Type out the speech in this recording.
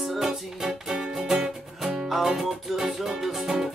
I want to jump.